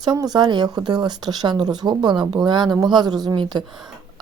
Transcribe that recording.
В цьому залі я ходила страшенно розгублена, бо я не могла зрозуміти,